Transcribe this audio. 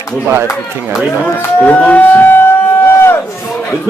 By King. 3 months, 4 months.